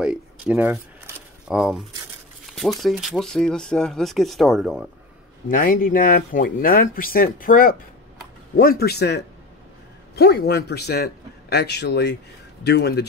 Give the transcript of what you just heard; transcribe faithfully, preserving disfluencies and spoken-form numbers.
You know, um, we'll see. We'll see. Let's, uh, let's get started on it. ninety-nine point nine percent prep, one percent, point one percent actually doing the